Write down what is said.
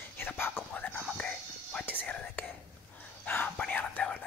இதை பார்க்கும்போது நமக்கு பஜ்ஜி செய்கிறதுக்கு பணியாரம் தேவையில்ல.